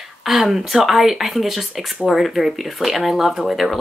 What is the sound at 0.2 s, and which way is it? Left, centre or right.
Speech, centre.